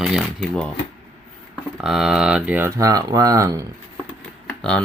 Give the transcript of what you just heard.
อย่างที่บอก เดี๋ยวถ้าว่าง ตอน